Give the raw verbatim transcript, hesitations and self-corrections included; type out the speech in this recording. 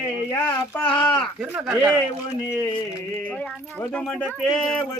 या पहा येऊने वधू मंडपे.